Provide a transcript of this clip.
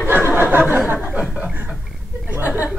Well,